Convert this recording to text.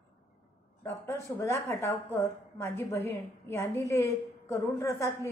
Doctor Shubhada Khatavkar, माझी बहीण, यांनी करुण रसात.